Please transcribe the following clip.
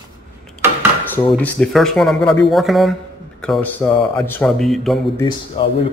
So this is the first one I'm gonna be working on because I just want to be done with this really.